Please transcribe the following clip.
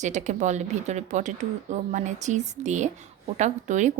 যেটাকে বলে ভিতরে পটেটো মানে চিজ দিয়ে ওটা তৈরি।